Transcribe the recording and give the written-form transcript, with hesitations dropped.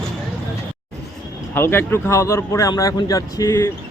হালকা একটু খাওয়া দাওয়ার পরে আমরা এখন যাচ্ছি।